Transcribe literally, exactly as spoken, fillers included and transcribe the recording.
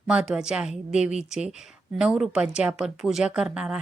महत्त्वाचे आहे. देवीचे नऊ रूपांची आपण पूजा करणार आहे.